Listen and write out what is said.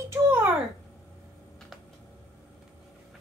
Door.